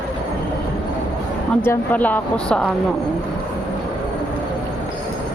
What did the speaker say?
Andyan pala ako sa ano.